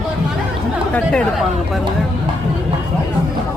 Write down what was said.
தட்டு எடுப்பாங்க பாருங்க.